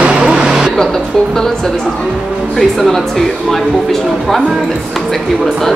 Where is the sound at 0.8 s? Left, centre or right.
Centre.